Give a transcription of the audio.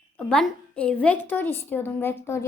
Ben vektör istiyordum. Vektör.